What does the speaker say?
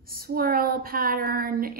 swirl pattern.